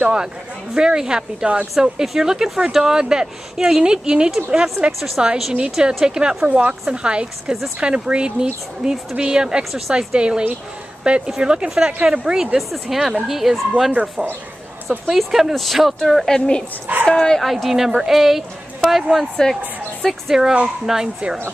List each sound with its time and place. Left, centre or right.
0.0 s speech: centre
12.5 s speech: centre
16.3 s a woman's voice: centre
17.4 s speech: centre
19.4 s a woman's voice: centre
20.1 s speech: centre